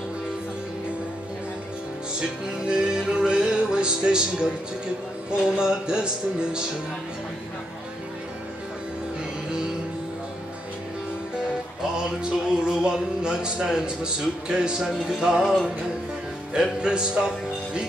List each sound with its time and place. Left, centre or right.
2.1 s music: right
5.6 s speech: right
11.8 s speech: centre
15.4 s music: centre
16.5 s speech: centre